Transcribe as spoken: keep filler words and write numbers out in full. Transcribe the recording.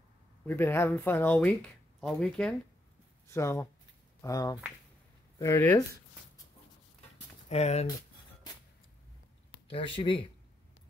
We've been having fun all week, all weekend. So, um, there it is. And there she be.